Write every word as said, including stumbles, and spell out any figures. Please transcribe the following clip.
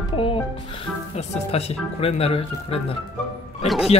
어. 알았어, 다시 구렛나루 해줘, 구렛나루. 아니, 귀.